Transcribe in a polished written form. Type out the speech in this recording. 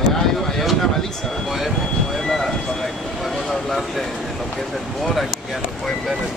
Hay una baliza. Correcto, podemos hablar de lo que es el bora, aquí ya lo pueden ver.